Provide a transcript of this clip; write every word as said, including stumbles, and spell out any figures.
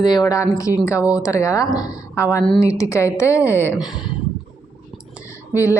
తేవడానికి ఇంకా పోతారు కదా, అవన్నిటికైతే వీళ్ళు.